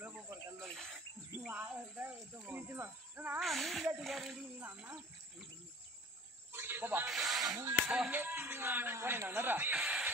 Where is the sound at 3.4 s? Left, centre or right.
Centre.